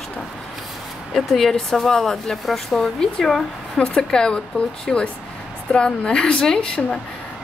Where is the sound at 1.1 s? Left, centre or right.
Centre.